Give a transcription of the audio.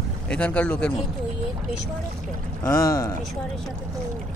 এখানকার লোকের মতো। পেশোয়ারের তো। হ্যাঁ। পেশোয়ারের সাথে তো।